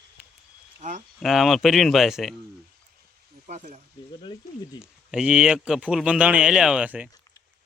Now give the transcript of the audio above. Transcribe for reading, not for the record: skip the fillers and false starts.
હા, અમારા પરવીનભાઈ છે. હજી એક ફૂલ બંધાણી હાલ્યા આવે છે.